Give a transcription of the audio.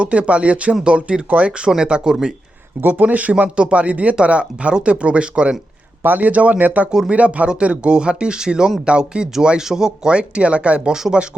ভারতে পালিয়েছেন দলটির কয়েকশো নেতাকর্মী। গোপনে সীমান্ত পাড়ি দিয়ে তারা ভারতে প্রবেশ করেন। পালিয়ে যাওয়া নেতাকর্মীরা ভারতের গৌহাটি, শিলং, ডাউকি, জোয়াই সহ কয়েকটি এলাকায় বসবাস।